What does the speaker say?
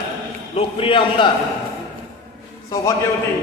लोकप्रिय आमदार सौभाग्यवती.